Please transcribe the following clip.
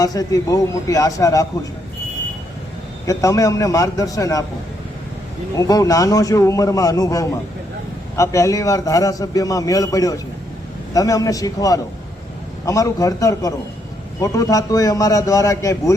પાસેથી બહુ મોટી આશા રાખું છું કે તમે અમને માર્ગદર્શન આપો. હું બહુ નાનો છું ઉંમરમાં, અનુભવમાં. આ પહેલી વાર ધારાસભ્યમાં મેળ પડ્યો છે. તમે અમને શીખવાડો, અમારું ઘડતર કરો. ખોટું થતું હોય અમારા દ્વારા ક્યાંય ભૂલ.